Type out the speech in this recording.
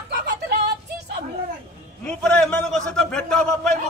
ମୁଁ ପରା ଏମାନଙ୍କ ସହିତ ଭେଟ ହବା ପାଇଁ।